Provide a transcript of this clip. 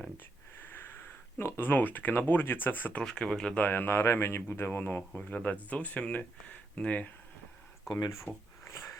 Ну, знову ж таки, на борді це все трошки виглядає. На ремені буде воно виглядати зовсім не комільфо.